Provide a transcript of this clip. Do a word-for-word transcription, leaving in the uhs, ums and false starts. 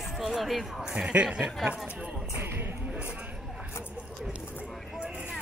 Follow him.